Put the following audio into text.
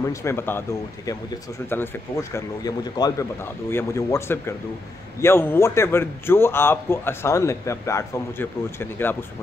Comments में बता दो, ठीक है, मुझे सोशल चैनल्स पे अप्रोच कर लो, या मुझे कॉल पे बता दो, या मुझे व्हाट्सएप कर दो, या what ever जो आपको आसान लगता है प्लेटफॉर्म मुझे अप्रोच करने के लिए, आप उस पर।